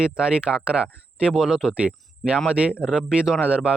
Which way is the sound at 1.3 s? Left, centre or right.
Centre.